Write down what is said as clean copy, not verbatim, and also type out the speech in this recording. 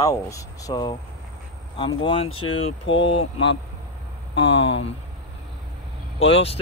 Dowels. So I'm going to pull my oil.